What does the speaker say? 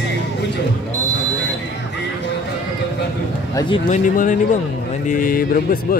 Ajid main di mana nih, Bang? Main di Brebes, Bos.